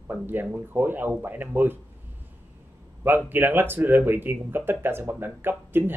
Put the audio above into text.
Bằng vàng nguyên khối AU750. Vâng, Kỳ Lân Luxury là đơn vị chuyên cung cấp tất cả sản phẩm đẳng cấp chính.